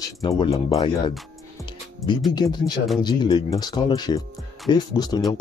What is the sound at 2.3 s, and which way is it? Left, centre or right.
Speech, centre.